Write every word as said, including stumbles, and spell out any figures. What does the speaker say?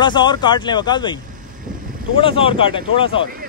थोड़ा सा और काट लें वकास भाई, थोड़ा सा और काटें, थोड़ा सा और।